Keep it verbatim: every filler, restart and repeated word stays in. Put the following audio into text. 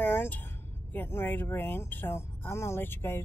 Getting ready to rain, so I'm gonna let you guys.